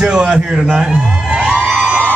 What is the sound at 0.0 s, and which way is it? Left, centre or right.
Speech, right.